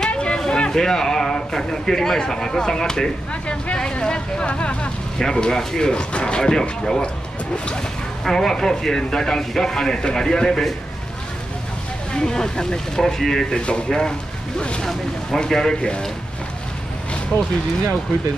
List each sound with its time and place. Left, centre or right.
0.1 s a sound: left
0.5 s speech: centre
8.3 s speech: centre
12.1 s speech: centre
13.6 s speech: left
14.9 s speech: centre